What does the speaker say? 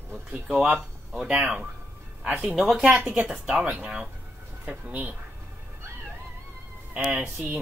Will Pete go up or down? Actually, no one can actually get the star right now. Except for me. And she